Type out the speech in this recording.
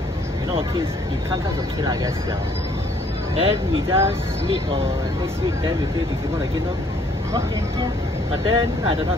You know, okay, you can't come, okay lah, I guess, yeah. Then we just meet on next week, then we play Digimon again, no? Okay, can. But then I don't know.